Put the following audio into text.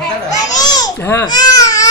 ಹಾಂ.